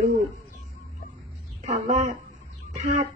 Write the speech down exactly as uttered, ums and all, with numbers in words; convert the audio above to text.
รูป ถามว่า ธาตุ